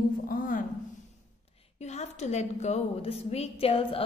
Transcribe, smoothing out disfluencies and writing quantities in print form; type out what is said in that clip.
Move on. You have to let go. This week tells